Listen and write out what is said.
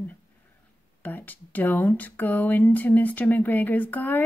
But don't go into Mr. McGregor's garden.